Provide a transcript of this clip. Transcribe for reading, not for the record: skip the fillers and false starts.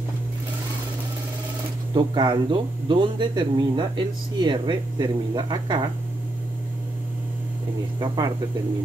Tocando donde termina el cierre, termina acá. En esta parte termina.